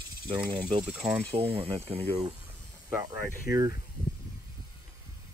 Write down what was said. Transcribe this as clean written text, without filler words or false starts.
Then we're going to build the console, and it's going to go about right here.